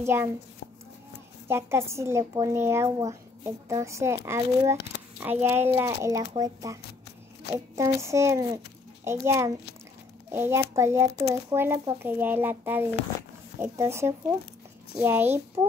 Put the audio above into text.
Ya casi le pone agua. Entonces arriba, allá en la huerta. Entonces ella corrió a tu escuela porque ya era tarde. Entonces fue y ahí.